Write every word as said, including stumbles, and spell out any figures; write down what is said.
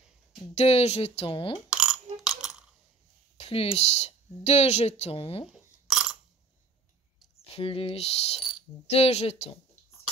Deux jetons, plus deux jetons, plus deux jetons.